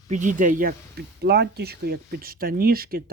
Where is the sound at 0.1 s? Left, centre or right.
Right.